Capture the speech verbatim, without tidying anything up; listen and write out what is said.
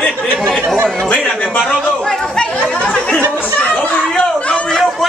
Mira, te embarró todo. No fui yo, no fui yo, fue.